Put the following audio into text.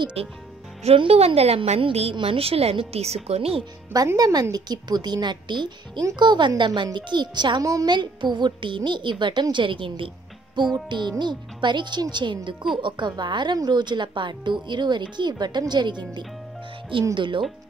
200 మంది మనుషులను తీసుకొని 100 మందికి పుదీనా టీ, ఇంకో 100 మందికి చామోమెల్ పువ్వు టీని ఇవ్వటం జరిగింది. పువ్వు టీని పరీక్షించేందుకు ఒక వారం రోజుల పాటు ఇరువురికి ఇవ్వటం జరిగింది. ఇందులో